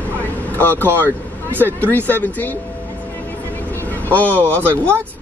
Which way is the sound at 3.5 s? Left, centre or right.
Left.